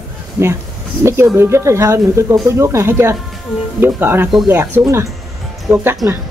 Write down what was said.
Nè, nó chưa bị rít thì thôi, mình cứ cô cứ vuốt nè, thấy chưa? Vuốt cọ nè, cô gạt xuống nè, cô cắt nè.